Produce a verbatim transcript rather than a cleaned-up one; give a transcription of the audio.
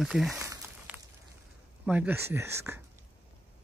Mai găsesc.